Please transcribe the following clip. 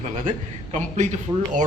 എന്നുള്ളത്. Complete full.